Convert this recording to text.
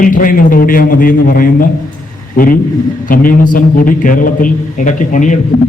Train ഇവിടെ ഓടിയാൽ മതി എന്ന് പറയുന്ന ഒരു കമ്മ്യൂണിസം കൂടി കേരളത്തിൽ ഇടയ്ക്ക് പണിയെടുത്തു.